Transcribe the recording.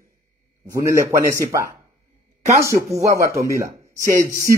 Vous ne les connaissez pas. Quand ce pouvoir va tomber là, ces